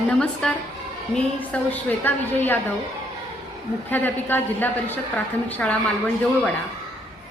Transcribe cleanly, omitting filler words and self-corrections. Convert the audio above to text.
नमस्कार, मी सौ श्वेता विजय यादव, मुख्याध्यापिका, जिल्हा परिषद प्राथमिक शाळा, मालवण देऊळवाडा.